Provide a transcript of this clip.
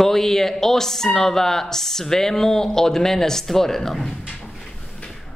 Koji je osnova svemu od mene stvorenom.